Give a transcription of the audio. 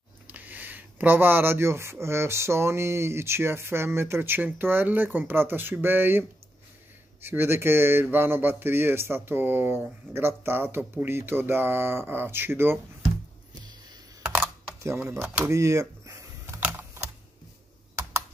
Prova radio Sony ICFM 300L comprata su eBay. Si vede che il vano batterie è stato grattato, pulito da acido. Mettiamo le batterie.